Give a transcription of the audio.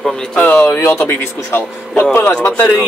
Paměti. Jo, to bych vyzkoušel. Odpojovač baterií.